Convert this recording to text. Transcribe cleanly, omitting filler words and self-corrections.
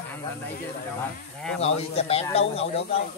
Tôi ngồi chẹp bẹp đâu ngồi được đâu.